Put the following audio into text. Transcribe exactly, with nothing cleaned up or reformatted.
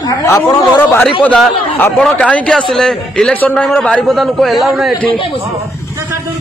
ଆପଣ ଘର ବାରିପଦା, ଆପଣ କାହିଁକି ଆସିଲେ? ଇଲେକ୍ସନ ଟାଇମରେ ବାରିପଦା ଲୋକ ଏଲାଉ ନାହିଁ ଏଠି।